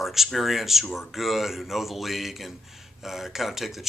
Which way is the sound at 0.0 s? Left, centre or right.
Centre.